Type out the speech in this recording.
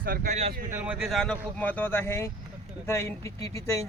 सरकारी हॉस्पिटलमध्ये जाणं खूप महत्त्वाचं आहे. इथं टीटीचं.